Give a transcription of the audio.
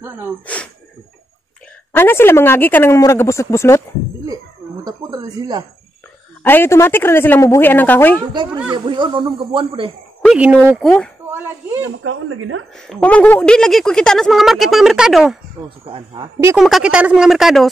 Ana sila mangagi kanang murag buslot-buslot? Dili, mutapot ra sila. Ay, automatic ra na sila mubuhi anang kahoy. Dugay po sila buhion, unom ka buwan po de. Huy, Ginoo ko. Tuwa lagi. Makaon lagi na. Wa man di lagi ko kita nas mga market, mga merkado. Oh, sukaan ha. Di ko makakita nas mga merkado.